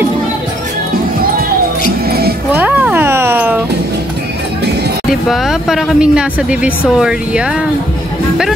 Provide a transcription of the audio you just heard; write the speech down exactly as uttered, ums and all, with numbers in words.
Wow! Diba? Para kaming nasa Divisoria. Pero